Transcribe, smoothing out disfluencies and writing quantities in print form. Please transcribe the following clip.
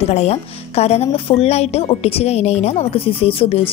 കളയാം. കാരണം നമ്മൾ ഫുള്ളായിട്ട് ഒട്ടിച്ച് കഴിഞ്ഞ് കഴിഞ്ഞാൽ നമുക്ക് സിസേഴ്സ് ഉപയോഗിച്ച്.